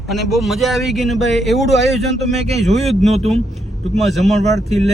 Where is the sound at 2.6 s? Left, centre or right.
Centre.